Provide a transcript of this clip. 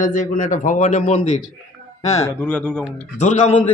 যে কোনো একটা ভগবানের মন্দির, হ্যাঁ, দুর্গা মন্দির। দুর্গা মন্দির।